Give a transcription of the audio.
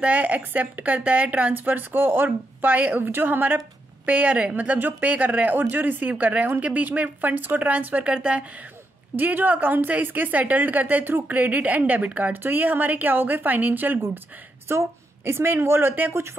है, एक्सेप्ट करता है ट्रांसफर्स को, और जो हमारा पेयर है, मतलब जो पे कर रहा है और जो रिसीव कर रहा है, उनके बीच में फंड्स को ट्रांसफ़र करता है। ये जो अकाउंट्स है इसके सेटल्ड करता है through credit and debit card. तो ये हमारे क्या हो गए, फाइनेंशियल गुड्स। सो इसमें इन्वॉल्व होते हैं कुछ।